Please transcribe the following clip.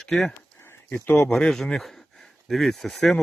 І то обгрижених, дивіться, сину.